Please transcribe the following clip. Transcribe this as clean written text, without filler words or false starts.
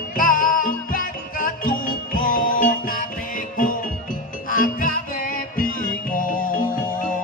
Kembang kecubung atiku agawe bingung.